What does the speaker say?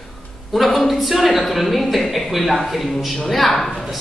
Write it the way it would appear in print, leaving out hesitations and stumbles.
Una condizione naturalmente è quella che rinuncino alle armi, va da